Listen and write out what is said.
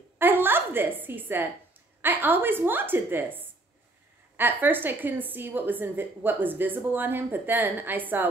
I love this, he said. I always wanted this. At first, I couldn't see what was visible on him, but then I saw